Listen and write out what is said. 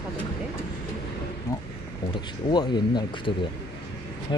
어? 오락실. 우와, 옛날 그대로야.